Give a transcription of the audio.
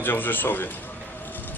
Oddział w Rzeszowie.